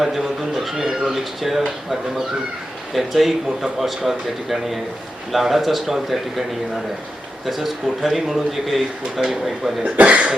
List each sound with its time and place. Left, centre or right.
0.0 s speech: centre
2.9 s speech: centre
7.4 s speech: centre
10.0 s cough: right